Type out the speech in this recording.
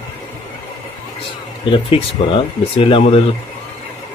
এটা ফিক্স করা বেসিক্যালি আমাদের।